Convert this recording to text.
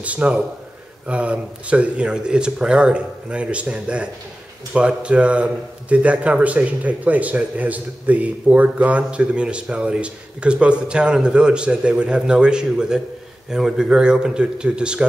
Snow. So, you know, it's a priority, and I understand that. But did that conversation take place? Has the board gone to the municipalities? Because both the town and the village said they would have no issue with it and would be very open to discuss.